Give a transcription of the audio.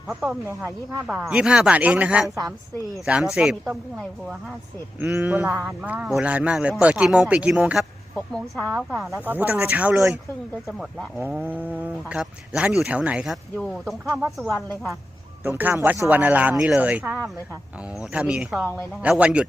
ข้าวต้มเนี่ยค่ะ25 บาท 25 บาทเองนะฮะ ข้าวมันไก่30 30 แล้วก็มีต้มเครื่องในวัว50 อืม โบราณมาก โบราณมากเลย เปิดกี่โมงปิดกี่โมงครับ 6 โมงเช้าค่ะ แล้วก็ โอ้โหตั้งแต่เช้าเลย ประมาณเที่ยงครึ่งก็จะหมดแล้ว อ๋อครับ ร้านอยู่แถวไหนครับ อยู่ตรงข้ามวัดสุวรรณเลยค่ะ ตรงข้ามวัดสุวรรณารามนี่เลย ตรงข้ามเลยค่ะ อ๋อถ้ามี ริมคลองเลยนะคะ แล้ววันหยุด